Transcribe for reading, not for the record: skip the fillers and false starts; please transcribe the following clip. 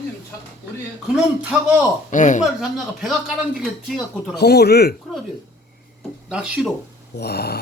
우리 그놈 타고 네. 얼마를 샀냐가 배가 까랑지게 튀어갖고 돌아. 홍어를. 그러지. 낚시로. 와.